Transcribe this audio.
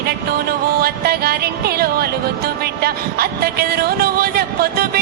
నట్టు నువ్వు అత్తగారింటిలో అలుగొద్దు బిడ్డ, అత్తకెదురు నువ్వు చెప్పొద్దు.